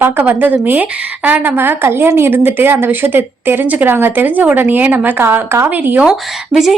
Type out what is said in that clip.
பார்க்க வந்ததுமே நம்ம கல்யாணி இருந்துட்டு அந்த விஷயத்தை தெரிஞ்சுக்கிறாங்க. தெரிஞ்ச உடனே நம்ம காவேரியும் விஜய்.